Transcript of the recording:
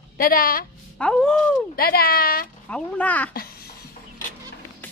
Dadah. Au. Dadah. Au nah.